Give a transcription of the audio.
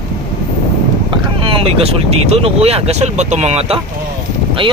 Parang may gasol dito, no kuya? Gasol ba to mga to? Oo. Ayun.